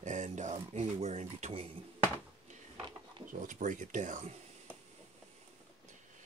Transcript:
and anywhere in between. So let's break it down.